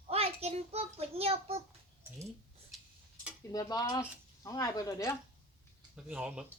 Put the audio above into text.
โอ้ยกินปุ๊บปวดเยี่ยวปุ๊บ กินเบิดบ่ของง่ายเบิดเลยเด้อ มันคือหอมหมด